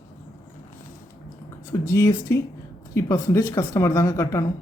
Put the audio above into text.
So GST 3% customer தாங்க கட்டணும்.